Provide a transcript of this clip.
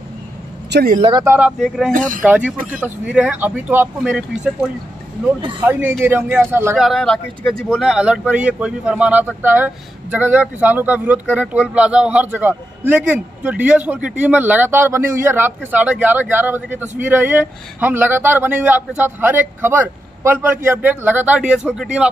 चलिए, लगातार आप देख रहे हैं गाजीपुर की तस्वीरें हैं। अभी तो आपको मेरे पीछे कोई लोग दिखाई नहीं दे रहे होंगे, ऐसा लगा रहा है। राकेश टिकैत जी बोल रहे हैं अलर्ट पर ही है, कोई भी फरमान आ सकता है। जगह जगह किसानों का विरोध कर रहे हैं, टोल प्लाजा और हर जगह। लेकिन जो DS4 की टीम है लगातार बनी हुई है। रात के 11:30 11 बजे की तस्वीर है ये। हम लगातार बने हुए आपके साथ, हर एक खबर पल पल की अपडेट लगातार DS4 की टीम।